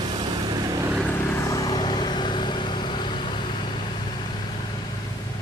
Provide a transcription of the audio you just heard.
(no speech)